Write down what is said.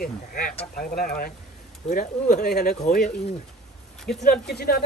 ហាបាត់ថងទៅណាហើយមើលអឺអីថានៅក្រោយអឺគិតស្និតគិតស្និត។